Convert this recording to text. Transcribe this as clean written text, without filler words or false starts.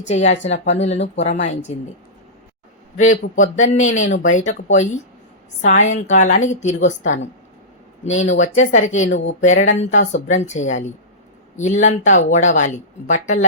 చేయాల్సిన పనులను పురమాయించింది. రేపు పొద్దున్నే నేను బయటకు పోయి సాయంకాలానికి తిరిగొస్తాను. నేను వచ్చేసరికి నువ్వు పెరడంతా శుభ్రం చేయాలి, ఇల్లంతా ఊడవాలి, బట్టలు.